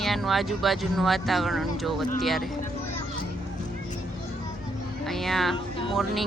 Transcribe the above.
અહીંયાનું આજુબાજુનું વાતાવરણ જો અત્યારે અહીંયા મોર્નિંગ.